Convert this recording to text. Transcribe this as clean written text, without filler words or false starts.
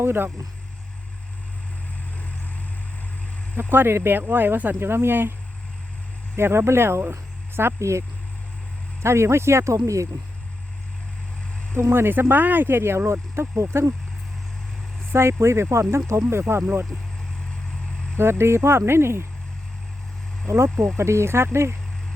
อยู่ดอก แล้วก็ได้แบกอ้อยว่าสั่นจนว่าเมีย แบกแล้วบ่แล้วซับอีก ซับอีกมาเคลียร์ถมอีก ทุกมื้อนี่สบายเที่ยเดียวรถทั้งปลูกทั้ง ใส่ปุ๋ยไปพร้อมทั้งถมไปพร้อมรถ เกิดดีพร้อมนี่นี่ เอารถปลูกก็ดีคักเด้